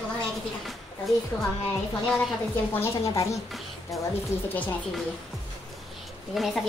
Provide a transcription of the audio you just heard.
है किसी का। तो अभी इसको हम ये सोने वाला था तो इसकी अभी पोनियाँ शोनियाँ उतारी हैं, तो अभी इसकी सिचुएशन ऐसी हुई है। तो ये मेरे साथ।